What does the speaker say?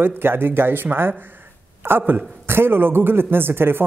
قاعد يقايش مع ابل. تخيلوا لو جوجل تنزل تليفون.